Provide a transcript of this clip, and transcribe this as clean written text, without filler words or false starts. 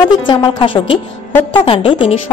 সাংবাদিক Jamal Khashoggi হত্যাকাণ্ডে তিনি।